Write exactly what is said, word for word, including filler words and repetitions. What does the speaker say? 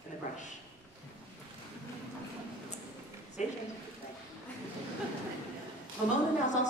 And the brush. Stay tuned. Pomona now is also